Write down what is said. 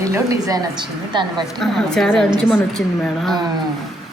Design వచ్చింది, దాన్ని బట్టి. శారీ అంచుమని వచ్చింది మేడం.